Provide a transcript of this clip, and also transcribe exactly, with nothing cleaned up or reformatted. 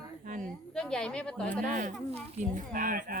ท่าน เครื่องใหญ่แม่ป้าต้อยก็ได้ กินข้าวเช้า